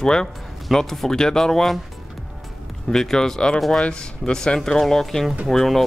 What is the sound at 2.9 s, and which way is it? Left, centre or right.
Speech, centre.